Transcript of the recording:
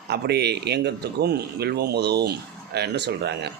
அப்படி இயங்கிறதுக்கும் வில்வம் உதவும் என்று சொல்கிறாங்க.